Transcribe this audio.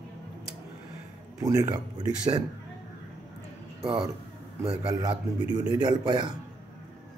पुणे का प्रेडिक्शन। और मैं कल रात में वीडियो नहीं डाल पाया।